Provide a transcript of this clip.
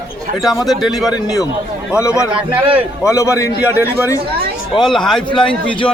এটা আমাদের ডেলিভারির নিয়ম। All over India delivery, all high flying pigeon.